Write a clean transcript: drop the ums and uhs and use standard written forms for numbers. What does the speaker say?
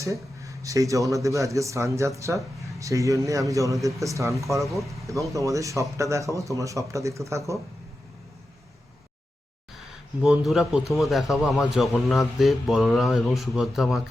সেই জগন্নাথ দেবের আজকে স্নান যাত্রা, সেই জন্যে আমি জগন্নাথ দেবকে স্নান করাবো এবং তোমাদের সবটা দেখাবো, তোমরা সবটা দেখতে থাকো। বন্ধুরা, প্রথমে দেখাবো আমার জগন্নাথ দেব, বলরাম এবং সুভদ্রা মাকে।